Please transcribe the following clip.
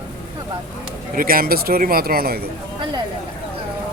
ബാക്കി ഒരു campus story മാത്രമാണോ ഇത്? അല്ല അല്ല അല്ല.